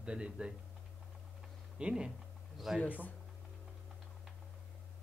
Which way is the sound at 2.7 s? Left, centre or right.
Centre.